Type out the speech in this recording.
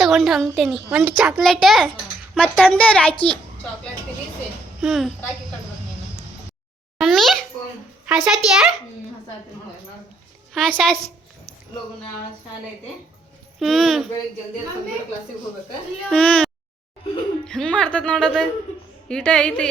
ತಗೊಂಡು ಹೋಗ್ತೇನೆ. ಒಂದು ಚಾಕ್ಲೇಟ್, ಮತ್ತೊಂದು ರಾಖಿ. ಚಾಕ್ಲೇಟ್ ತಿನ್ನಿಸಿ. ರಾಖಿ ಕಟ್ಬೇಕು ನೀನು. ಮಮ್ಮಿ, ಹಸತ್ಯಾ? ಹಸಾತಿ. ಹಸಾಸ್. ಲೋಗುನ ಶಾಲೆ ಐತೆ. ಬೆಳಿಗ್ಗೆ ಜಲ್ದಿ ಎದ್ದು ಕ್ಲಾಸಿಗೆ ಹೋಗ್ಬೇಕು. ಹೆಂಗ್ ಮಾಡ್ತದ ನೋಡದ, ಈಟ ಐತಿ.